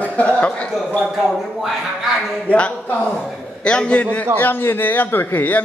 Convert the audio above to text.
Không. Cửa vườn cầu như ngoại hạng Anh ấy. Em nhìn thì em tuổi khỉ em.